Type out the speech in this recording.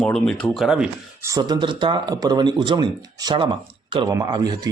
મોડું મીઠું કરાવી સ્વતંત્રતા પર્વની ઉજવણી શાળામાં કરવામાં આવી હતી.